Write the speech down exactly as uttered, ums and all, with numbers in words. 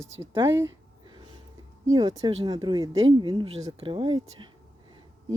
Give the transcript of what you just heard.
Зацвітає. І оце вже на другий день він вже закривається.